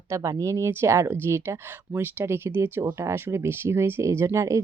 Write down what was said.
বানিয়ে নিয়েছি। আর যেটা মরিচটা রেখে দিয়েছি ওটা আসলে বেশি হয়েছে এই জন্য। আর এই।